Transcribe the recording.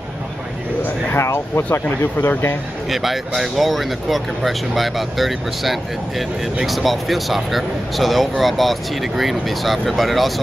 How? What's that going to do for their game? Yeah, by lowering the core compression by about 30%, it makes the ball feel softer. So the overall ball tee to green will be softer, but it also